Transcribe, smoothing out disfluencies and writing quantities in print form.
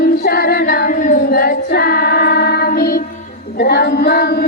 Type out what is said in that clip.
शरणं गच्छामि, धम्मं.